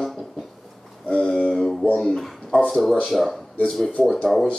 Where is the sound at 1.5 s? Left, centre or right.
Centre.